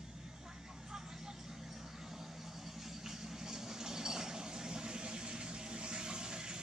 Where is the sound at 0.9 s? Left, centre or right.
Centre.